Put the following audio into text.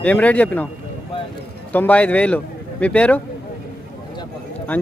ఏం రేట్ చెప్పినావు? 95,000. మీ పేరు?